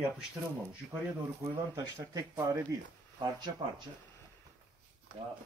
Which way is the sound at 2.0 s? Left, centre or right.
Right.